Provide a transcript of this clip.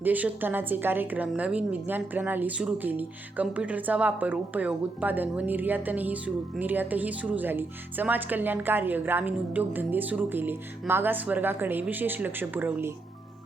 देशोत्थानाचे कार्यक्रम, नवीन विज्ञान प्रणाली सुरू केली. कम्प्युटरचा वापर, उपयोग, उत्पादन व निर्यातही सुरू झाली. समाजकल्याण कार्य, ग्रामीण उद्योगधंदे सुरू केले. मागास वर्गाकडे विशेष लक्ष पुरवले.